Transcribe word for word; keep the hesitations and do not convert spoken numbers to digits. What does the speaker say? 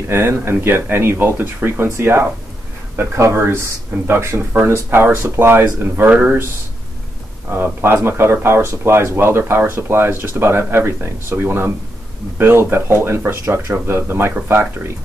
In and get any voltage frequency out. That covers induction furnace power supplies, inverters, uh, plasma cutter power supplies, welder power supplies, just about everything. So we want to build that whole infrastructure of the, the microfactory.